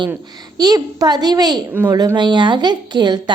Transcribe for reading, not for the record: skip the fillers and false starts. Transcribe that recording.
இப்பதிவை முழுமையாக கேள்.